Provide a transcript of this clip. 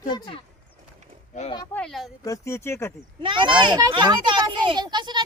त्यांची. दाखवायला. कस त्याची आहे का ती? नाही, नाही, आम्ही टाकले. कशी काय?